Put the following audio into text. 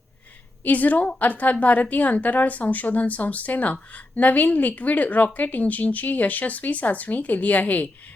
इस्रो अर्थात भारतीय अंतराळ संशोधन संस्थेनं नवीन लिक्विड रॉकेट इंजिनची यशस्वी चाचणी केली आहे.